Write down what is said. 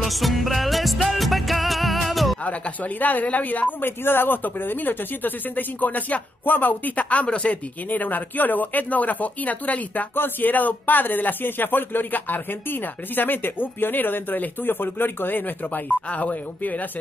Los umbrales del pecado. Ahora, casualidades de la vida, un 22 de agosto, pero de 1865, nacía Juan Bautista Ambrosetti, quien era un arqueólogo, etnógrafo y naturalista, considerado padre de la ciencia folclórica argentina, precisamente un pionero dentro del estudio folclórico de nuestro país. Ah, bueno, un pibe nace